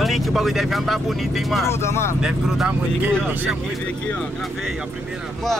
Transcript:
Ali que o bagulho deve andar bonito, hein, mano? Gruda, mano. Deve grudar muito, porque ele lixa muito. Vem aqui, ó. Gravei a primeira. Mano.